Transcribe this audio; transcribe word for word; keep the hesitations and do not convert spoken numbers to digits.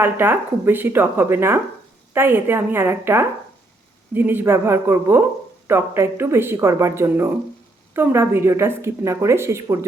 ডালটা খুব বেশি টক হবে না, তাই এতে আমি আর একটা জিনিস ব্যবহার করব টকটা একটু বেশি করবার জন্য। তোমরা ভিডিওটা স্কিপ না করে শেষ পর্যন্ত।